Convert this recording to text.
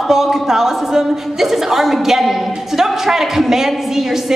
Catholicism. This is Armageddon, so don't try to Command Z your sin.